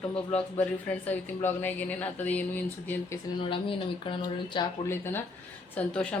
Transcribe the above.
ಕುಟುಂಬ ಬ್ಲಾಗ್ಸ್. ಬರ್ರಿ ಫ್ರೆಂಡ್ಸ್, ಇವತ್ತಿನ ಬ್ಲಾಗ್ನಾಗ ಏನೇನು ಆಗ್ತದೆ, ಏನು ಏನು ಸುದ್ದಿ ಅಂತ ಕೇಸಿನ ನೋಡಮ್ಮಿ. ನಮ್ಮ ಈ ಕಡೆ ನೋಡ್ರಿ, ಚಾ ಕುಡ್ಲಿತನ ಸಂತೋಷ.